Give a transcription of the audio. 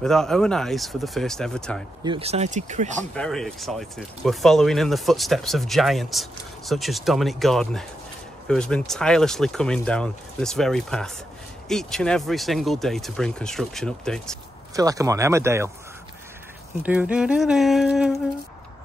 With our own eyes for the first ever time. You excited, Chris? I'm very excited. We're following in the footsteps of giants such as Dominic Gardner, who has been tirelessly coming down this very path each and every single day to bring construction updates. I feel like I'm on Emmerdale. Do, do, do, do.